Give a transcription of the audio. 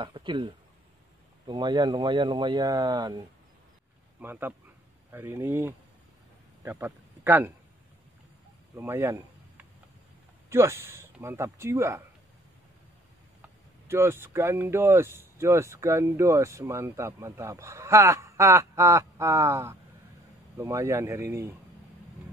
Kecil. Lumayan, lumayan, lumayan. Mantap. Hari ini dapat ikan. Lumayan. Jos, mantap jiwa. Jos gandos, jos gandos, mantap, mantap. Hahaha. Lumayan hari ini.